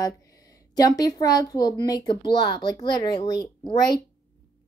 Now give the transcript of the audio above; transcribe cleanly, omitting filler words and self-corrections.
Dumpy Frogs will make a blob, like literally right.